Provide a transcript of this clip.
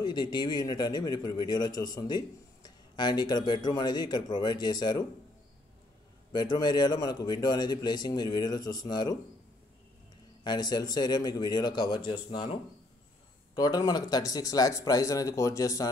ఇది TV unit అండి, మీరు ఇప్పుడు వీడియోలో చూస్తుంది. అండ్ ఇక్కడ బెడ్రూమ్ అనేది ఇక్కడ ప్రొవైడ్ చేశారు. బెడ్రూమ్ ఏరియాలో మనకు విండో అనేది ప్లేసింగ్ మీరు వీడియోలో చూస్తున్నారు. And shelves area మీకు వీడియోలో కవర్ చేస్తున్నాను. టోటల్ మనకు 36 lakhs price అనేది కోట్ చేస్తున్నాను.